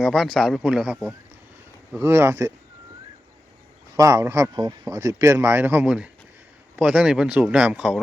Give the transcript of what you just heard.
กับพันสารไปพุ่นแล้วครับผม ก็คืออาจสิ ฟ้าวนะครับผมอาจสิเปลี่ยนไม้นะครับมื้อนี้ เพราะทางนี้เพิ่นสูบน้ำเขา